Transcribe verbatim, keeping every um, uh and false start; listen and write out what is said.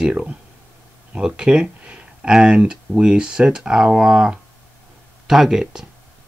Okay, and we set our target.